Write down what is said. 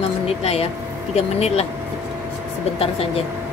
Menit lah ya, 3 menit lah, sebentar saja.